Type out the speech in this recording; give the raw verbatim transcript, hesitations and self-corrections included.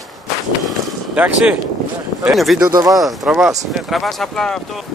Εντάξει. Είναι βίντεο τραβάς. Ναι, τραβάς απλά αυτό.